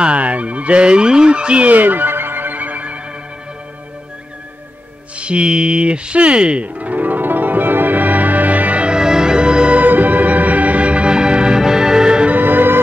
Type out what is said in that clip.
人间启示。